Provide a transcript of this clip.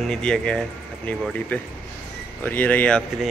नहीं दिया गया है अपनी बॉडी पे। और ये रही आपके लिए।